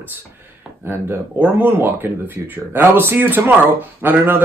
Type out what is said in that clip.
And or moonwalk into the future. And I will see you tomorrow on another.